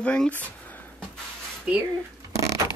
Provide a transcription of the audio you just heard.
Things? Beer?